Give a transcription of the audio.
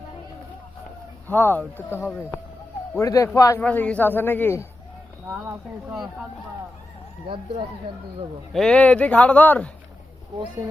হ্যাঁ, উঠতে তো হবে। উঠে দেখবো আশপাশে কিছু আছে নাকি। এ এদিক হাড় ধর।